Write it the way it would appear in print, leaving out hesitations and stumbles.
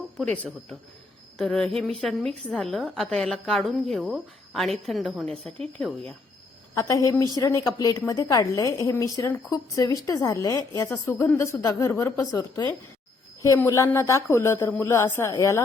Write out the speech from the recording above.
पुरेसं होतं. तर हे मिश्रण मिक्स झालं. आता याला काढून घेऊ आणि थंड होण्यासाठी ठेवूया. आता हे मिश्रण एका प्लेटमध्ये काढलंय. हे मिश्रण खूप चविष्ट झालंय. याचा सुगंध सुद्धा घरभर पसरतोय. हे मुलांना दाखवलं तर मुलं असा याला.